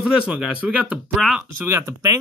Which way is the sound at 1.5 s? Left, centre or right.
Right.